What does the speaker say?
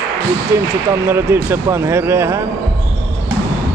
Від тим, що там народився пан Герега.